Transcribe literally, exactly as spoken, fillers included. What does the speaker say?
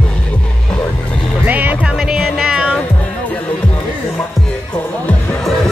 The band coming in now.